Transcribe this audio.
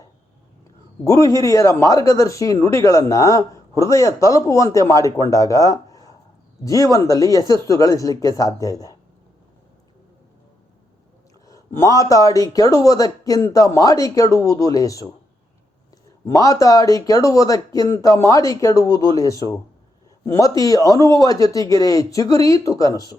ಗುರು ಹಿರಿಯರ ಮಾರ್ಗದರ್ಶಿ ನುಡಿಗಳನ್ನು ಹೃದಯ ತಲುಪುವಂತೆ ಮಾಡಿಕೊಂಡಾಗ ಜೀವನದಲ್ಲಿ ಯಶಸ್ಸು ಗಳಿಸಲಿಕ್ಕೆ ಸಾಧ್ಯ ಇದೆ. ಮಾತಾಡಿ ಕೆಡುವುದಕ್ಕಿಂತ ಮಾಡಿ ಕೆಡುವುದು ಲೇಸು. ಮಾತಾಡಿ ಕೆಡುವುದಕ್ಕಿಂತ ಮಾಡಿ ಕೆಡುವುದು ಲೇಸು. ಮತಿ ಅನುಭವ ಜೊತೆಗಿರೆ ಚಿಗುರೀತು ಕನಸು.